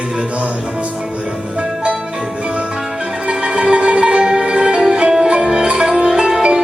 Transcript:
Elveda Ramazan bayramı, elveda.